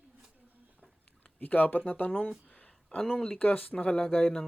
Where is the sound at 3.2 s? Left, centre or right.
Left.